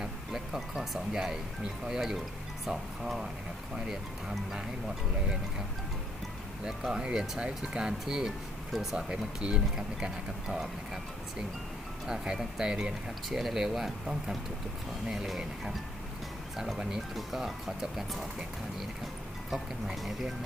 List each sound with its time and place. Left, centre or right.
0.0 s speech: centre
6.7 s speech: centre
9.0 s speech: right
12.0 s speech: centre
17.2 s speech: centre